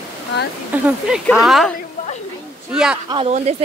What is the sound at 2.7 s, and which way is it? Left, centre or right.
Speech, centre.